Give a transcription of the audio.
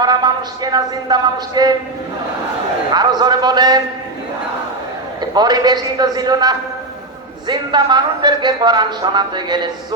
মরা মানুষকে না জিন্দা মানুষকে? আরো জোরে বলেন। পরিবেশই তো ছিল না। জিন্দা মানুষদেরকে কোরআন শোনাতে গেলে।